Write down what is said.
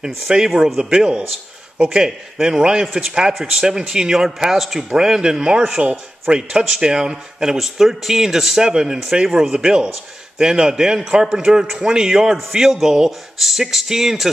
in favor of the Bills. Okay, then Ryan Fitzpatrick's 17-yard pass to Brandon Marshall for a touchdown, and it was 13-7 in favor of the Bills. Then Dan Carpenter, 20-yard field goal, 16-7.